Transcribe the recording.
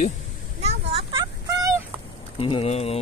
Não, vou lá pra praia. Não, não, não.